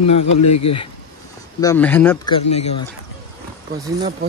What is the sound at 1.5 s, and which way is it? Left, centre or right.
Speech, centre.